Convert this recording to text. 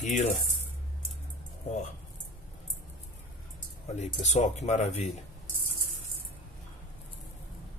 Ó. Olha aí, pessoal, que maravilha.